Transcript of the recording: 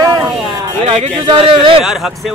ये आगे क्यों जा रहे हो यार? हक से।